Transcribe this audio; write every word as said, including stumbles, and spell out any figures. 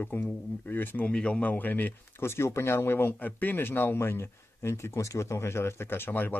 Como esse meu amigo alemão, o René, conseguiu apanhar um leilão apenas na Alemanha, em que conseguiu então arranjar esta caixa mais barata.